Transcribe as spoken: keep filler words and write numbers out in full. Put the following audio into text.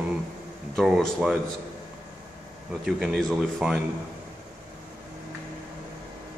Drawer slides that you can easily find.